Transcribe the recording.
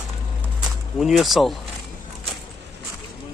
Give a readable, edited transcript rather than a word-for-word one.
Универсал.